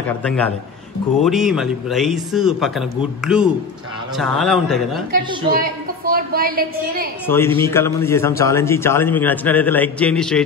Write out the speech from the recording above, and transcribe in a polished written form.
నాకు అర్థం కాలే. కోడి మళ్ళీ రైస్ పక్కన గుడ్లు చాలా ఉంటాయి కదా. ఇంకా 4 బాయిల్డ్ ఎగ్స్ ఉన్నాయి. సో ఇది మీ కళ్ళ ముందు చేసాం ఛాలెంజ్. ఈ ఛాలెంజ్ మీకు నచ్చినట్లయితే లైక్ చేయండి, షేర్.